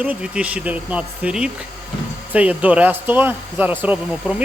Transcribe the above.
2019 рік. Це є Дорестова. Зараз робимо промивку.